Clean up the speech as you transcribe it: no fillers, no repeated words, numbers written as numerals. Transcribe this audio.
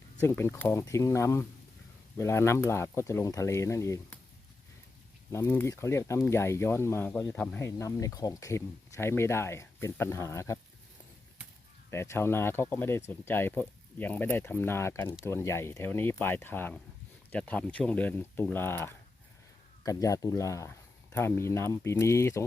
ซึ่งเป็นคลองทิ้งน้ำ เวลาน้ำหลากก็จะลงทะเลนั่นเอง น้ำเขาเรียกน้ำใหญ่ย้อนมาก็จะทำให้น้ำในคลองเค็มใช้ไม่ได้เป็นปัญหาครับ แต่ชาวนาเขาก็ไม่ได้สนใจเพราะยังไม่ได้ทำนากันส่วนใหญ่แถวนี้ปลายทาง จะทำช่วงเดือนตุลา กันยาตุลาถ้ามีน้ำปีนี้สง